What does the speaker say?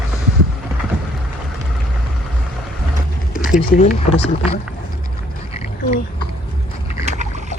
Ibig sabihin, puro cellphone.